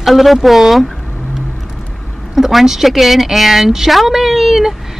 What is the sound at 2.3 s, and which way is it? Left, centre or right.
Speech, centre.